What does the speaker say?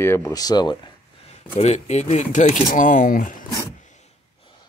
Able to sell it. But it didn't take it long.